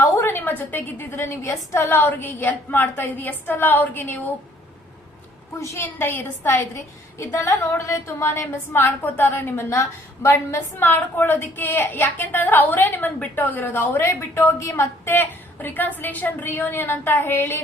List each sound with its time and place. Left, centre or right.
0.2 s a woman's voice: left
5.5 s a woman's voice: left
5.8 s a woman's voice: left
7.2 s a woman's voice: left
10.2 s a woman's voice: left
10.8 s a woman's voice: left
15.0 s a woman's voice: left